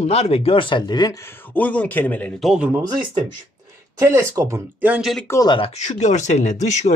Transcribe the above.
Ve görsellerin uygun kelimelerini doldurmamızı istemiş. Teleskopun öncelikli olarak şu görseline, dış